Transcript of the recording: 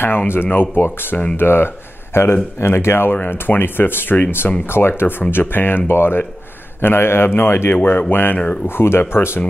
Pounds of notebooks, and had it in a gallery on 25th Street, and some collector from Japan bought it. And I have no idea where it went or who that person